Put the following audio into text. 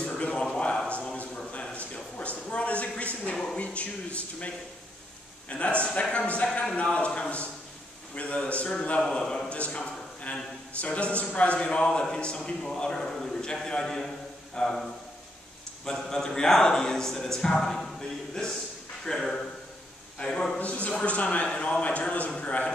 For a good long while, as long as we're a planet scale force. The world is increasingly what we choose to make it. And that kind of knowledge comes with a certain level of discomfort. And so it doesn't surprise me at all that some people utterly reject the idea. But the reality is that it's happening. This critter, I wrote, this was the first time in all my journalism career I had